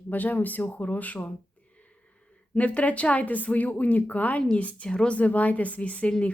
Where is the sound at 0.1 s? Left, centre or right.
Left.